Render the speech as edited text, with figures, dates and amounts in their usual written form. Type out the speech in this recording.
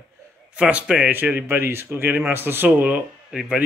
Fa specie, ribadisco, che è rimasto solo, ribadisco.